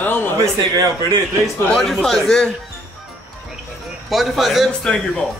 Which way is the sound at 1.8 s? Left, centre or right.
Centre.